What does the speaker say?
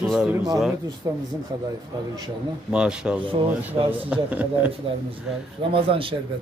Var. Ahmet Ustamızın kadayıfları inşallah. Maşallah. Soğuk var, sıcak kadayıflarımız var. Ramazan şerbeti.